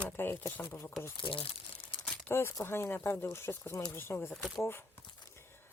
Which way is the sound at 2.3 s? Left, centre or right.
Left.